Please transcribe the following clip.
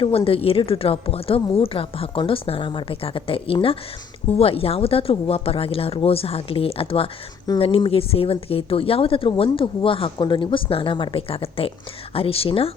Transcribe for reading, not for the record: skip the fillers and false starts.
ಒಂದು 2 ಡ್ರಾಪು ಅಥವಾ 3 ಡ್ರಾಪ್ ಹಾಕ್ಕೊಂಡು ಸ್ನಾನ ಮಾಡಬೇಕಾಗತ್ತೆ. ಇನ್ನು ಹೂವು ಯಾವುದಾದ್ರೂ ಹೂವು ಪರವಾಗಿಲ್ಲ, ರೋಸ್ ಆಗಲಿ ಅಥವಾ ನಿಮಗೆ ಸೇವಂತಿಗೆ ಇತ್ತು, ಯಾವುದಾದ್ರೂ ಒಂದು ಹೂವು ಹಾಕ್ಕೊಂಡು ನೀವು ಸ್ನಾನ ಮಾಡಬೇಕಾಗತ್ತೆ. ಅರಿಶಿನ.